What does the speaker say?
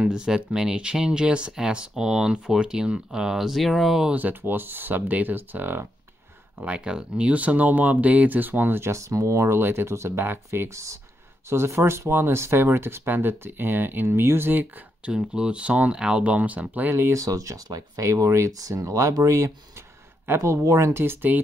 That many changes as on 14.0 that was updated like a new Sonoma update. This one is just more related to the bugfix. So the first one is favorite expanded in music to include song, albums and playlists, so it's just like favorites in the library. Apple warranty.